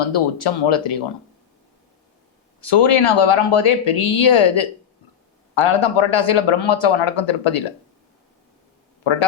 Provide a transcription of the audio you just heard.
வந்து உச்சம் மூல திரிகோணம். சூரியன் அங்கே வரும்போதே பெரிய இது. அதனால தான் புரட்டாசியில் பிரம்மோற்சவம் நடக்கும் திருப்பதியில்.